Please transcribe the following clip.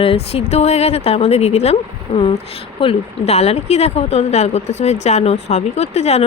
সিদ্ধ হয়ে গেছে, তার মধ্যে দিয়ে দিলাম হলুদ। ডাল আর কি দেখাবো, তোমরা ডাল করতে সবাই জানো, সবই করতে জানো।